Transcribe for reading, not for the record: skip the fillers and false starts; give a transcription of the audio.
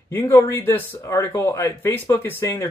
You can go read this article. Facebook is saying they're